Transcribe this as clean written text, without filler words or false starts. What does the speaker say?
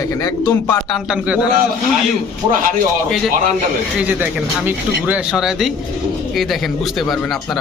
দেখেন একদম পা টান টান করে দাঁড়ায় আছে, পুরো হাড়ি এই যে দেখেন, আমি একটু ঘুরে সরাই দিই, এই দেখেন বুঝতে পারবেন আপনারা।